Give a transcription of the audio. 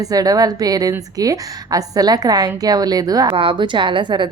చేశాడో వాళ్ళ పేరెంట్స్కి. అస్సలు క్రాంకీ అవ్వలేదు. బాబు చాలా సరదా.